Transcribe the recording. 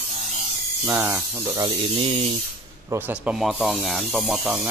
Nah, untuk kali ini proses pemotongan.